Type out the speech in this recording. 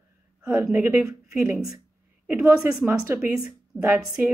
her negative feelings. It was his masterpiece that saved.